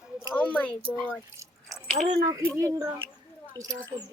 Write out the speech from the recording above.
Oh my God. అరే నాకు ఇది రా.